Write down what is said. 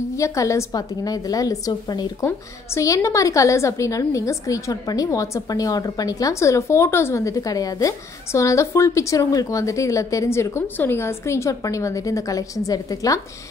நிறைய கலர்ஸ் பார்த்தீங்கன்னா இதில் லிஸ்ட் அவுட் பண்ணியிருக்கோம். ஸோ என்ன மாதிரி கலர்ஸ் அப்படின்னாலும் நீங்கள் ஸ்க்ரீன்ஷாட் பண்ணி வாட்ஸ்அப் பண்ணி ஆர்டர் பண்ணிக்கலாம். ஸோ இதில் ஃபோட்டோஸ் வந்துட்டு கிடையாது. ஸோ அதனால தான் ஃபுல் பிக்சர் உங்களுக்கு வந்துட்டு இதில் தெரிஞ்சிருக்கும். ஸோ நீங்கள் ஸ்க்ரீன்ஷாட் பண்ணி வந்துட்டு இந்த கலெக்ஷன்ஸ் எடுத்துக்கலாம்.